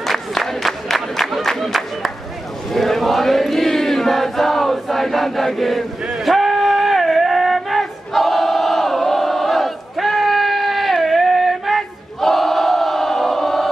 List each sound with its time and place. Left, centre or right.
0.4 s crowd: centre
1.5 s music: centre
2.7 s chant: centre
6.0 s music: centre